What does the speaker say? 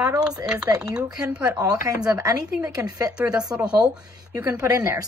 Bottles is that you can put all kinds of anything that can fit through this little hole, you can put in there.